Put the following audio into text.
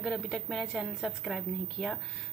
अगर अभी तक मेरा चैनल सब्सक्राइब नहीं किया।